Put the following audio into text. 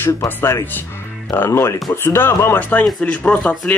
Поставить нолик вот сюда, вам останется лишь просто отслеживать.